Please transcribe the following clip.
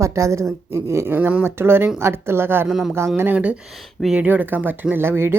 പറ്റാതിരുന്ന് നമ്മൾ മറ്റുള്ളവരെയും അടുത്തുള്ള കാരണം നമുക്ക് അങ്ങനെ അങ്ങോട്ട് വീഡിയോ എടുക്കാൻ പറ്റണില്ല. വീഡിയോ.